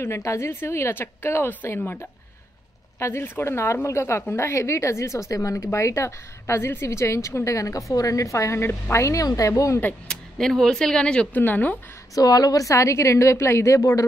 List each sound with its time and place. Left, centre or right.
0.0 s a woman's voice: left
3.0 s a woman's voice: left
10.0 s speech: centre
11.3 s speech: left
12.2 s a woman's voice: left